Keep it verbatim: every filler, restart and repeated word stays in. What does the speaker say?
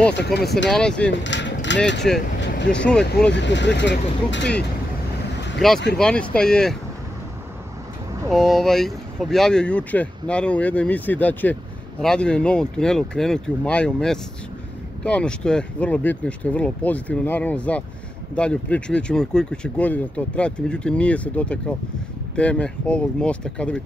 Most na kome se nalazim neće još uvek ulaziti u priču o rekonstrukciji. Gradski urbanista je ovaj, objavio juče, naravno u jednoj emisiji, da će radovi na novom tunelu krenuti u maju mesecu. To je ono što je vrlo bitno i što je vrlo pozitivno, naravno, za dalju priču. Vidjet ćemo koliko će godina to trajati, međutim nije se dotakao teme ovog mosta kada bi